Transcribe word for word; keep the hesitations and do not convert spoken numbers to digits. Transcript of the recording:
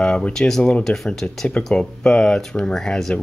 Uh, which is a little different to typical, but rumor has it